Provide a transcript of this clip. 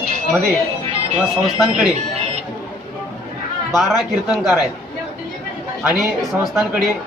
मध्ये किंवा संस्थांकडे 12 कीर्तनकार आहेत आणि संस्थांकडे.